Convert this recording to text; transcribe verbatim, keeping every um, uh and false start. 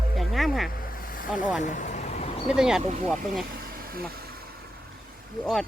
ยอดงามค่ะ อ่อนๆอยู่ ไม่แต่หยอดอวบๆเป็นไงมา อยู่อ่อน